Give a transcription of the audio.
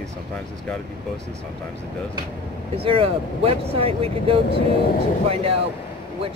Sometimes it's got to be posted, sometimes it doesn't. Is there a website we could go to to find out which